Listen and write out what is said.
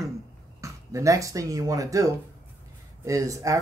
The next thing you want to do is,